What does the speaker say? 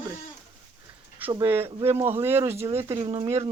Щоб ви могли розділити рівномірно.